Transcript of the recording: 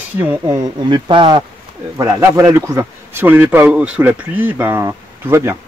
Si on met pas, voilà, là voilà le couvain. Si on ne les met pas sous la pluie, ben tout va bien.